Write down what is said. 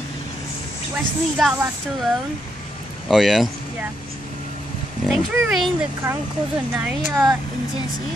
Wesley got left alone. Oh, yeah? Yeah. Thanks for reading the Chronicles of Narnia in Tennessee.